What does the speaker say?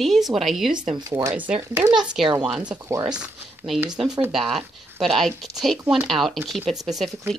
These, what I use them for is they're mascara wands, of course, and I use them for that, but I take one out and keep it specifically